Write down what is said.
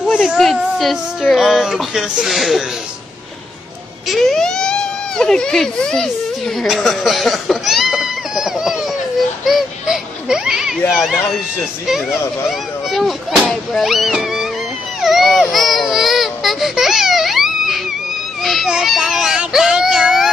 What a good sister. Oh, kisses. What a good sister. Yeah, now he's just eating it up. I don't know. Don't cry, brother. Oh.